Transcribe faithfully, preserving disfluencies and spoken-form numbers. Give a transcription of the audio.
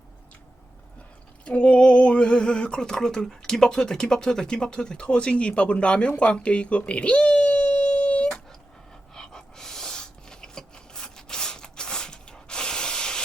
오, 왜, 큰일 났다, 큰일 났다. 김밥 터졌다, 김밥 터졌다, 김밥 터졌다. 터진 김밥은 라면과 함께 이거. 띠리.